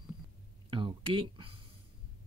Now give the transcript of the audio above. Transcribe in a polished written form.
Okay.